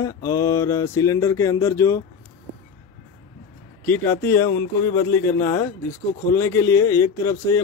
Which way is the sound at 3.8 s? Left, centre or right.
Centre.